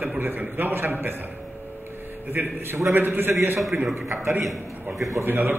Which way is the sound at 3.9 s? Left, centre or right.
Right.